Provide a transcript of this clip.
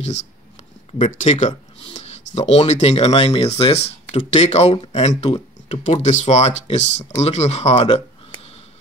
It is a bit thicker. So the only thing annoying me is this: to take out and to put this watch is a little harder.